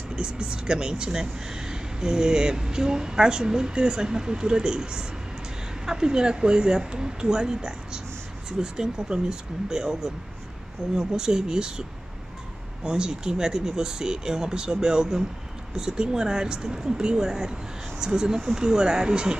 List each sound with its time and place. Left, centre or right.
0.1 s speech: right
12.8 s speech: centre